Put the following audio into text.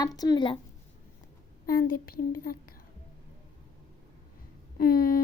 Yaptım bile. Ben de yapayım bir dakika.